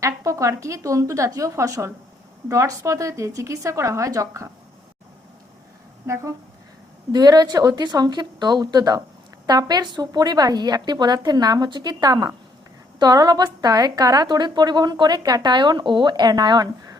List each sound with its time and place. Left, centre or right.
0.0 s a woman's voice: right
7.1 s a woman's voice: right
10.1 s a woman's voice: right